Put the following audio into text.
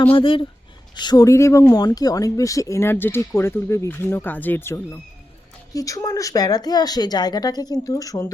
আমাদের শরীর এবং মনকে অনেক বেশি এনার্জেটিক করে তুলবে বিভিন্ন কাজের জন্য। কিছু মানুষ বেড়াতে আসে, জায়গাটাকে কিন্তু সুন্দর।